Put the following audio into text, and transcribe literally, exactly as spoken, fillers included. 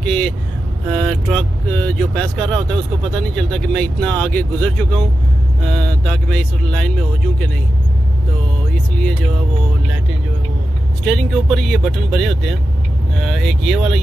कि ट्रक जो पास कर रहा होता है उसको पता नहीं चलता कि मैं इतना आगे गुजर चुका हूँ ताकि मैं इस लाइन में हो जाऊँ कि नहीं। तो इसलिए जो है वो लाइटें जो है वो स्टीयरिंग के ऊपर ही ये बटन बने होते हैं, एक ये वाला।